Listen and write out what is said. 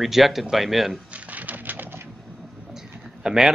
Rejected by men, a man.